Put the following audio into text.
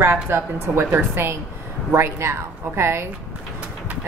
Wrapped up into what they're saying right now, okay?